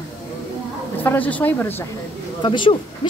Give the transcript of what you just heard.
بتفرج شوي برجعها، فبشوف مش.